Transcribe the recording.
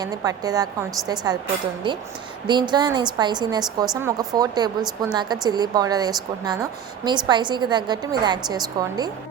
అన్నీ పట్టేదాకా ఉంచితే సరిపోతుంది. దీంట్లోనే నేను స్పైసీనెస్ కోసం ఒక 4 టేబుల్ స్పూన్ దాకా చిల్లీ పౌడర్ వేసుకుంటున్నాను. మీ స్పైసీకి తగ్గట్టు మీరు యాడ్ చేసుకోండి.